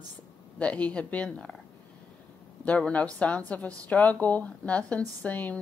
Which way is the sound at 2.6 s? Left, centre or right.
Centre.